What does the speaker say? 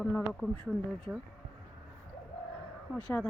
অন্যরকম সৌন্দর্য, অসাধারণ।